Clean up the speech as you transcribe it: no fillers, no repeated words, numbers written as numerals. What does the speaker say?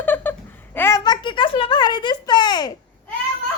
ए बाकी कसलं भारी दिसतंय.